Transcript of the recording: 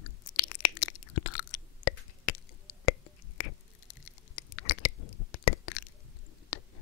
You're not getting any sleep tonight.